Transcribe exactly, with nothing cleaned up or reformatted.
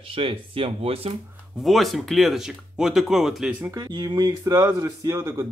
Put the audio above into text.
шесть, семь, восемь. восемь клеточек вот такой вот лесенкой. И мы их сразу же все вот так вот.